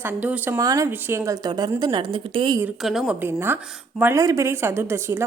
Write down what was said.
சந்தோஷமான விஷயங்கள் தொடர்ந்து நடந்துக்கிட்டே இருக்கணும் அப்படின்னா வளர்பிறை சதுர்தசியில்.